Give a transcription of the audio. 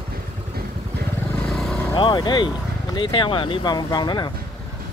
Rồi đi, mình đi theo mà đi vòng vòng đó nào.